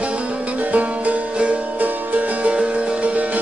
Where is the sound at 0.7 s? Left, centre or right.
Right.